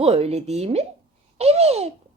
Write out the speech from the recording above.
Bu öyle değil mi? Evet.